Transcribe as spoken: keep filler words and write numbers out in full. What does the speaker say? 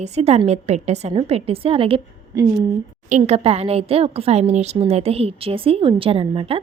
దాని మీద పెట్టేశాను. పెట్టేసి అలాగే ఇంకా ప్యాన్ అయితే ఒక ఫైవ్ మినిట్స్ ముందు అయితే హీట్ చేసి ఉంచాను అనమాట.